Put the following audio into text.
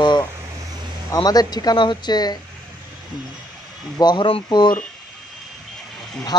আমাদের ঠিকানা হচ্ছে বহরমপুর।